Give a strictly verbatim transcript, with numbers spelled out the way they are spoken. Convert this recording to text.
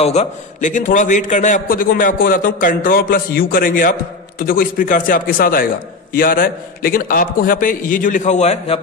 होगा, लेकिन थोड़ा वेट करना है आपको। देखो मैं आपको बताता हूँ, control plus you करेंगे आप तो देखो इस प्रकार से आपके साथ आएगा, ये आ रहा है। लेकिन आपको यहाँ पे ये जो लिखा हुआ है यहाँ।